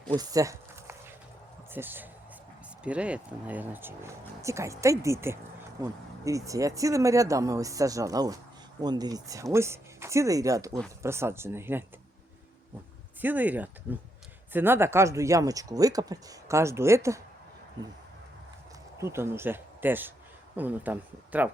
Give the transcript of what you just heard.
Ось це. Це ж спірея, мабуть, чи. Тікай, та йди ти. Вон, дивіться, я цілими рядами ось сажала. Вон, дивіться, ось цілий ряд он, просаджений, гляньте. Вон, цілий ряд. Ну, це треба кожну ямочку викопати, кожну это. Ну, тут он уже теж, ну, воно там травка.